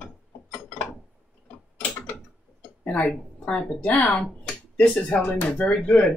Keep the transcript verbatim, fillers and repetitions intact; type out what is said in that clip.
And I clamp it down, this is held in there very good.